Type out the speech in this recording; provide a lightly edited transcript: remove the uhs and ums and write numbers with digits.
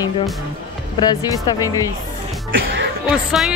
O Brasil está vendo isso. O sonho